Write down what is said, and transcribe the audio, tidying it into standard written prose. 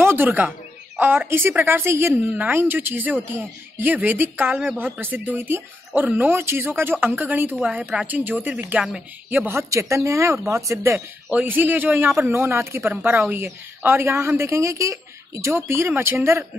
दुर्गा। और इसी प्रकार से ये 9 जो चीज़ें होती हैं ये वैदिक काल में बहुत प्रसिद्ध हुई थी। और 9 चीज़ों का जो अंकगणित हुआ है प्राचीन ज्योतिर्विज्ञान में, ये बहुत चैतन्य है और बहुत सिद्ध है। और इसीलिए जो है यहाँ पर 9 नाथ की परंपरा हुई है। और यहाँ हम देखेंगे कि जो पीर मच्छिंदर।